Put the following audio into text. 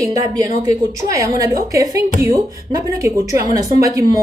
Nga bien, ok, kotwa yango na bi. Ok, thank you. Nga mpe nake kotwa yango, nasombaki.